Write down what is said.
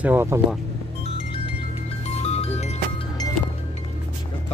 Деп аталар.